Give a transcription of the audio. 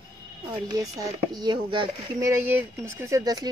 और ये शायद ये होगा, क्योंकि मेरा ये मुश्किल से 10 लीटर।